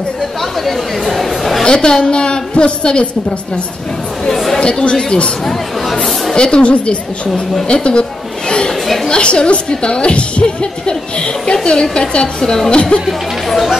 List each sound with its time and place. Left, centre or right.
0.4 s speech: centre
1.6 s a woman's voice: left
4.3 s chatter: centre
4.6 s a woman's voice: left
5.4 s speech: centre
6.3 s a woman's voice: left
8.5 s chatter: centre
8.8 s a sound: centre
9.1 s a woman's voice: left